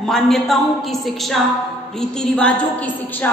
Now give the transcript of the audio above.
मान्यताओं की शिक्षा, रीति रिवाजों की शिक्षा।